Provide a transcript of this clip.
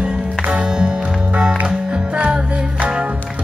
About it.